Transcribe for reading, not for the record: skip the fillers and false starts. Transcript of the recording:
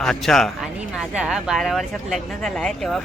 आणि माझा 12 वर्षात लग्न झालं आहे तेव्हा.